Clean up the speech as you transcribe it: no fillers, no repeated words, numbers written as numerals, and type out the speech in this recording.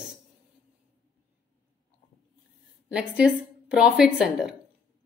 Next is profit center.